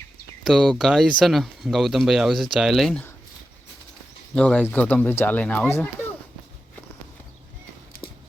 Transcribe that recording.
તો ગાઈસ છે ને, ગૌતમભાઈ આવે છે ચાય લઈને. જો ગાઈસ, ગૌતમભાઈ ચા લઈને આવે છે.